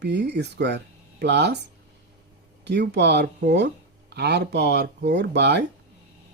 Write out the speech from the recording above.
P square plus Q power four R power four by.